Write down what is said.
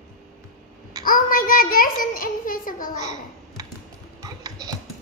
Oh my god, there's an invisible ladder.